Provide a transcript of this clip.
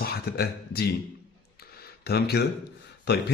هتبقى D. تمام كده؟ طيب.